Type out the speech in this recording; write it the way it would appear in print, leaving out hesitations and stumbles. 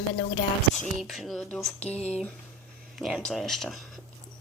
Będą reakcji, przygodówki, nie wiem co jeszcze.